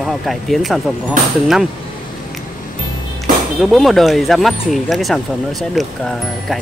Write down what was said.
Họ cải tiến sản phẩm của họ từng năm. Cứ mỗi một đời ra mắt thì các cái sản phẩm nó sẽ được cải.